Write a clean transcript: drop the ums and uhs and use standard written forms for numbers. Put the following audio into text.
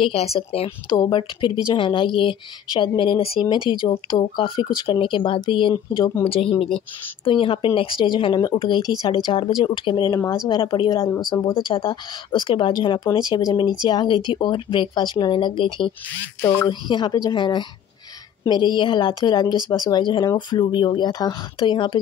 ये कह सकते हैं। तो बट फिर भी जो है ना ये शायद मेरे नसीब में थी जॉब, तो काफ़ी कुछ करने के बाद भी ये जॉब मुझे ही मिली। तो यहाँ पे नेक्स्ट डे जो है ना मैं उठ गई थी 4:30 बजे, उठ के मैंने नमाज़ वगैरह पढ़ी और आज मौसम बहुत अच्छा था। उसके बाद जो है ना 5:45 बजे मैं नीचे आ गई थी और ब्रेकफास्ट बनाने लग गई थी। तो यहाँ पे जो है ना मेरे ये हालात थे और आज मुझे सुबह सुबह जो है ना वो फ्लू भी हो गया था। तो यहाँ पे।